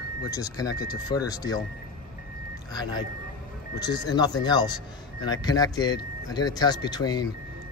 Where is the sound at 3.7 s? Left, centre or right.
Centre.